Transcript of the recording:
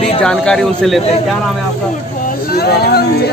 जानकारी उनसे लेते हैं। क्या नाम है आपका?